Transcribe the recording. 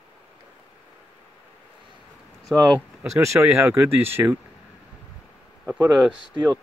So I was going to show you how good these shoot. I put a steel